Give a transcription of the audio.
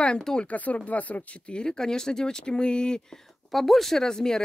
Только 42-44. Конечно, девочки, мы побольше размеры.